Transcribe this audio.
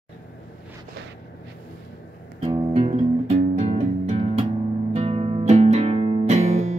(no speech)